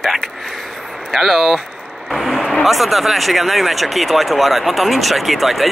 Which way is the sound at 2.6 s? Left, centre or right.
Centre.